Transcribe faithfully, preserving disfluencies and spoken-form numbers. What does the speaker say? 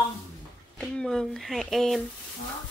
Cảm ơn hai em.